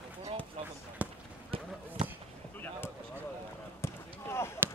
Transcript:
Lado contrario.